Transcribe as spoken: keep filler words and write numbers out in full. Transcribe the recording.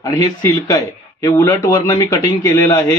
आणि हे सिल्क आहे. हे उलट वरनं मी कटिंग केलेलं आहे.